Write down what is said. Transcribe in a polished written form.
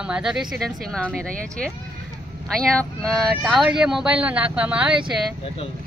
માધવ રેસિડેન્સીમાં અમે રહીએ છીએ. અહીંયા ટાવર જે મોબાઈલનો નાખવામાં આવે છે.